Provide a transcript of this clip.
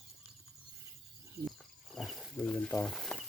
ไปลุยกันต่อ